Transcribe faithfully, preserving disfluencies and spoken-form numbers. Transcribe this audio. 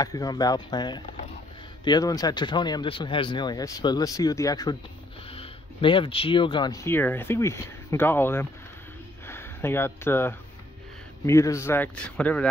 Bakugan Battle Planet. The other ones had Turtonium, this one has Nilius, but let's see what the actual... They have Geogan here. I think we got all of them. They got the uh, Mutasect, whatever that.